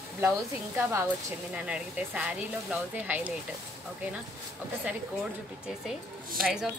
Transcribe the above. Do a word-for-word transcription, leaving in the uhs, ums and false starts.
Blouse ఇంకా బాగా వచ్చింది నన్ను అడిగితే, శారీలో బ్లౌజే హైలైట్. ఓకేనా, ఒకసారి కోడ్ చూపించేసి ప్రైస్ ఆఫ్.